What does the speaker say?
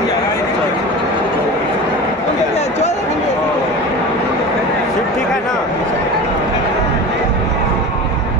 Seat ठीक है ना?